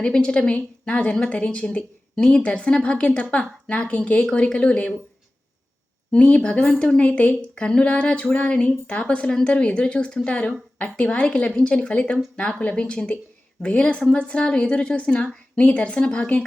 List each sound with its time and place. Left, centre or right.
0.0 s a woman's voice: centre
6.1 s a woman's voice: left